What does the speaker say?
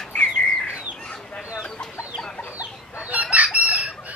(no speech)